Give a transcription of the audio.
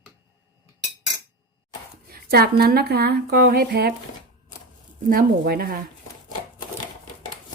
จากนั้นนะคะก็ให้แพ็ค เนื้อหมูไว้นะคะ